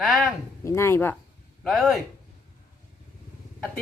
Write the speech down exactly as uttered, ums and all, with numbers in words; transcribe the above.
นาง มีในบ่ ลอยเอ้ย.